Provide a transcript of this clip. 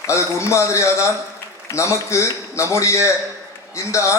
அதுக்கு முன்மாதிரியாக தான் நமக்கு நம்முடைய இந்த.